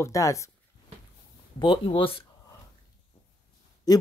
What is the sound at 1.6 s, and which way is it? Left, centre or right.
Speech, left.